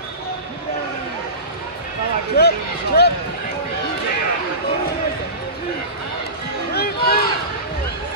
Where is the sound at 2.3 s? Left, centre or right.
Left.